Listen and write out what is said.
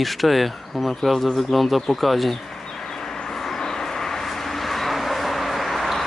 Niszczeje, on naprawdę wygląda pokaźnie.